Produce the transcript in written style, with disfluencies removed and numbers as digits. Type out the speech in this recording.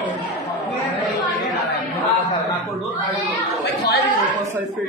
ไม่ถอย